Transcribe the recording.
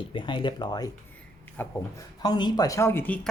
ติดไว้ให้เรียบร้อย ครับผมห้องนี้ปล่อยเช่าอยู่ที่